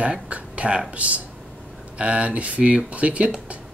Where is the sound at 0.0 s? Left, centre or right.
Right.